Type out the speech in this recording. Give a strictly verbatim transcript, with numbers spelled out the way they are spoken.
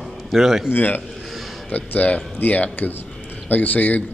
Really? Yeah. But, uh, yeah, 'cause like I say,